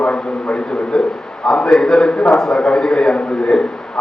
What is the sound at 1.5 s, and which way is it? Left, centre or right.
A man's voice, left.